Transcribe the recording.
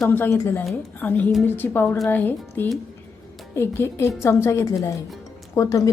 चमचा घेतलेला आहे आणि ही मिरची पावडर आहे ती एक एक चमचा घेतलेला आहे. कोथिंबीर.